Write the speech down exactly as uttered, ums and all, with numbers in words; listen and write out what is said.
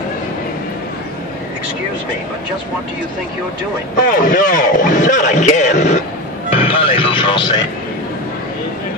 Excuse me, but just what do you think you're doing? Oh no, not again. Parlez-vous français?